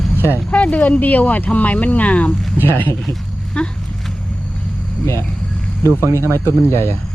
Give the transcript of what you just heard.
ใช่ แค่เดือนเดียวอ่ะทำไมมันงาม ใช่ ฮะ เนี่ย ดูฝั่งนี้ทำไมต้นมันใหญ่อะ